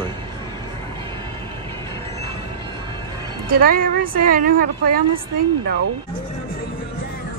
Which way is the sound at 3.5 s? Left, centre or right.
Right.